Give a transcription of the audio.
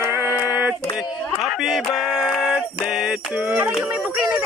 Birthday, happy birthday to you. May bouquet.